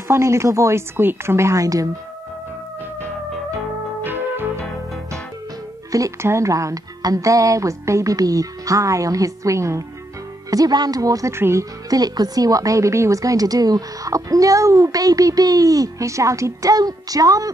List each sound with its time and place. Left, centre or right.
0.1 s speech: right
4.0 s music: right
5.9 s music: right
6.2 s speech: right
10.5 s a woman's voice: right
11.3 s speech: right
11.9 s a woman's voice: right